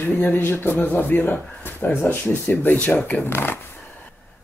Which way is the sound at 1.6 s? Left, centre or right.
Left.